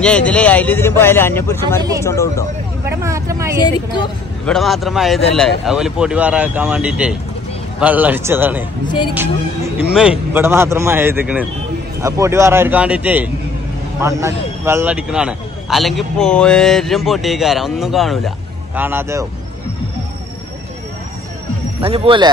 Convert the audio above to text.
ഇതിലേ അതിലിതിലും പോയാലും അന്യ പുരുഷന്മാരെ കുറിച്ചോണ്ടോ കേട്ടോ. ഇവിടെ മാത്രമായതല്ലേ, അതുപോലെ പൊടി വാറാക്കാൻ വേണ്ടിട്ടേ വെള്ളടിച്ചതാണ്. ഇമ്മേ ഇവിടെ മാത്രം മഴ ആ പൊടി വാറാക്കാൻ വേണ്ടിട്ടേ മണ്ണ വെള്ളടിക്കണാണ്. അല്ലെങ്കിൽ പോരും പൊടിക്കാരൻ ഒന്നും കാണൂല, കാണാതെ. പോവല്ലേ.